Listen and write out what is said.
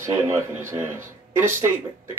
See a knife in his hands. In a statement, the